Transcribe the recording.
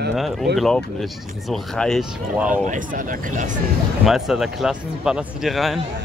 Ne? Unglaublich, die sind so reich, wow. Meister aller Klassen. Meister aller Klassen, ballerst du dir rein?